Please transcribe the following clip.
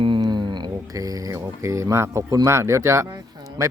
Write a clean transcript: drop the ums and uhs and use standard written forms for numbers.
โอเค โอเคมาก ขอบคุณมาก เดี๋ยวจะ มากครับ ไม่